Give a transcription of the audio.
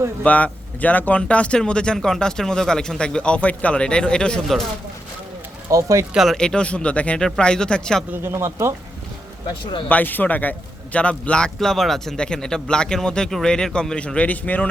বা যারা কন্ট্রাস্টের মধ্যে চান, কন্ট্রাস্টের মধ্যেও কালেকশন থাকবে। Off white colour, এটাও সুন্দর। Off white colour, এটাও সুন্দর। দেখেন, এটার প্রাইসও থাকছে আপনাদের জন্য মাত্র 2200 টাকায়। যারা ব্ল্যাক লাভার আছেন, দেখেন, এটা ব্ল্যাকের মধ্যে একটু রেডের combination, redish maroon.